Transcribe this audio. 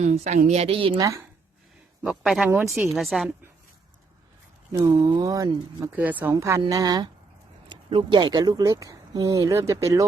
สั่งเมียได้ยินไหม บอกไปทางโน้นสิละซัน โน่นมะเขือ2,000นะคะ ลูกใหญ่กับลูกเล็ก นี่เริ่มจะเป็นโรค